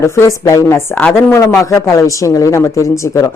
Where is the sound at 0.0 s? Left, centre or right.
Left.